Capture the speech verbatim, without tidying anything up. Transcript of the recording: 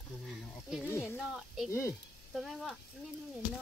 Ok. Niên nó tôi mới bảo niên nó.